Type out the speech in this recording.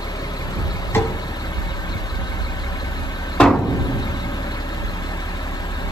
(no speech)